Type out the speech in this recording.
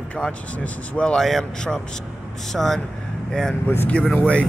Consciousness as well. I am Trump's son and was giving away.